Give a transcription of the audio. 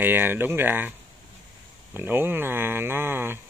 Thì đúng ra mình uống nó.